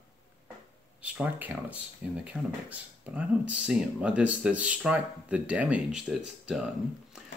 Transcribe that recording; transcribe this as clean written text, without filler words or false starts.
strike counters in the counter mix, but I don't see them. There's the strike, the damage that's done.